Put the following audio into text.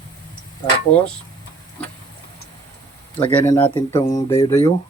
Tapos, lagay na natin tong dayo-dayo.